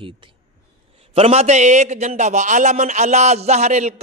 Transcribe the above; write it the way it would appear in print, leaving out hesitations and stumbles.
थी। फरमाते एक झंडा व अलमन अला ज़हरिल।